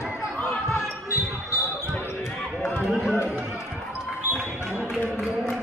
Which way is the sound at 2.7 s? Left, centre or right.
Centre.